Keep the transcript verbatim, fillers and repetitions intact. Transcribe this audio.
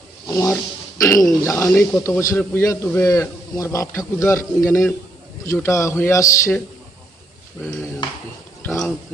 আমার জানা নেই কত বছরের পূজা, তবে আমার বাপ ঠাকুরদার জ্ঞানে পুজোটা হয়ে আসছে। এটা।